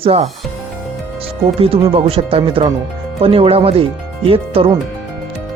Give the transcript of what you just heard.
स्कोपही तुम्ही बघू शकता मित्रांनो. पण एवढ्यामध्ये एक तरुण.